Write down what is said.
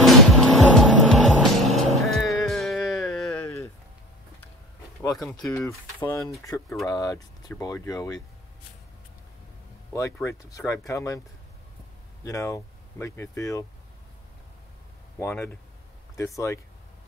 Hey! Welcome to Fun Trip Garage. It's your boy Joey. Like, rate, subscribe, comment. You know, make me feel wanted. Dislike.